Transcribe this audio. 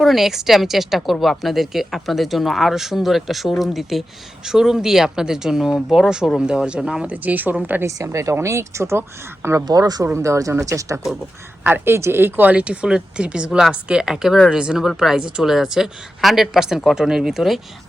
নেক্সটে আমি চেষ্টা করব আপনাদের জন্য আরও সুন্দর একটা শোরুম দিতে, শোরুম দিয়ে আপনাদের জন্য বড় শোরুম দেওয়ার জন্য। আমাদের যেই শোরুমটা নিচ্ছি আমরা, এটা অনেক ছোট, আমরা বড় শোরুম দেওয়ার জন্য চেষ্টা করব। আর এই যে এই কোয়ালিটি ফুলের থ্রি পিসগুলো আজকে একেবারে রিজনেবল প্রাইসে চলে যাচ্ছে, 100% কটনের ভিতরে।